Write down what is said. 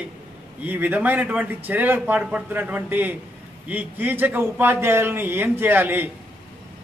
ఈ విధమైనటువంటి చర్యలకు పాల్పడుతున్నటువంటి ఈ కీచక ఉపాధ్యాయులను ఏం చేయాలి?